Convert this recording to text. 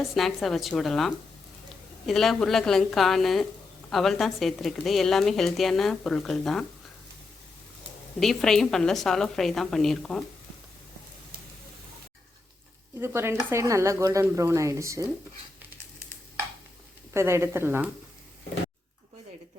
ஸ்நாக்ஸாக வச்சு விடலாம். இதில் உருளைக்கிழங்கு, கார்னு, அவல் தான் சேர்த்துருக்குது. எல்லாமே ஹெல்த்தியான பொருட்கள் தான். டீப் ஃப்ரையும் பண்ணல, சாலோ ஃப்ரை தான் பண்ணியிருக்கோம். இது இப்போ ரெண்டு சைடு நல்லா கோல்டன் ப்ரௌன் ஆகிடுச்சு. இப்போ இதை எடுத்துடலாம். இப்போ இதை எடுத்து.